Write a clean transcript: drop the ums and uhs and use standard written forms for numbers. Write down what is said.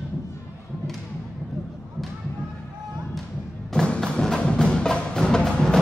(no speech)